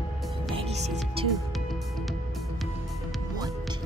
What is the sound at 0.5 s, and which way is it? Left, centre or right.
Music, centre.